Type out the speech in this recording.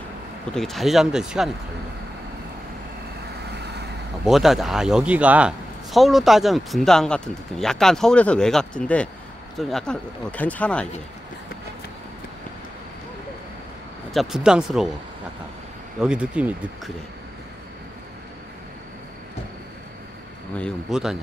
보통 이게 자리 잡는 데 시간이 걸려. 아, 뭐다, 아, 여기가 서울로 따지면 분당 같은 느낌. 약간 서울에서 외곽지인데 좀 약간 괜찮아 이게. 진짜 분당스러워. 약간 여기 느낌이 그래. 이건 뭐다냐.